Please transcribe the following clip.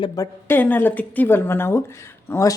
ಬಟ್ಟೆಯನ್ನೆಲ್ಲ ತಿಕ್ತೀವಲ್ವ ನಾವು. ವಾಶ್.